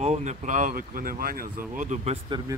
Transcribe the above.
Повне право виконання заводу безтерміново.